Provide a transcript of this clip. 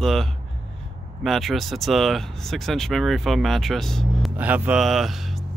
The mattress, it's a 6-inch memory foam mattress. I have a